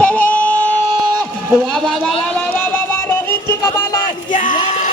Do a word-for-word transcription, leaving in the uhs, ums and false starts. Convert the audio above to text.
वाह वाह वाह वाह वाह वाह वाह, रोहित जी कमाल है।